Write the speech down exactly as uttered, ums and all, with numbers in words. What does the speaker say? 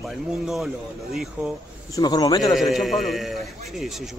Del Mundo, lo, lo dijo. ¿Es su mejor momento de la selección, Pablo? Eh, sí, sí, yo.